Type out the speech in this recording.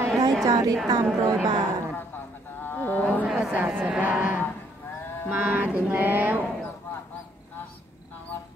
ได้จาริกตามรอยบาท องค์พระศาสดา มาถึงแล้ว